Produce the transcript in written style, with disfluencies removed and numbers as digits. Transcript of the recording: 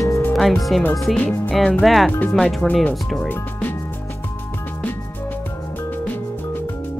I'm Samuel C., and that is my tornado story.